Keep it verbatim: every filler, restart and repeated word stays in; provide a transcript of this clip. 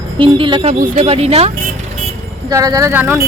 হিন্দি লেখা বুঝতে পারি না, যারা যারা জানো।